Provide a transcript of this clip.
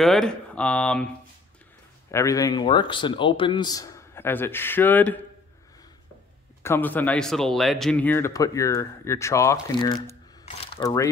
Good. Everything works and opens as it should. Comes with a nice little ledge in here to put your chalk and your eraser.